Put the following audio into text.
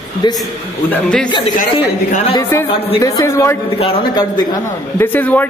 This is what दिखा रहा हूँ ना, कट दिखाना। This is what.